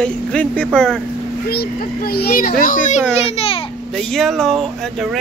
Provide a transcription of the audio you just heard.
Green pepper. Green pepper, yellow. Green pepper. The yellow and the red.